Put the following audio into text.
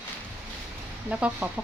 แล้วก็ขอบพระ